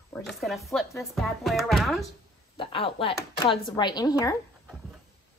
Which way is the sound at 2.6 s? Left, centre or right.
Centre.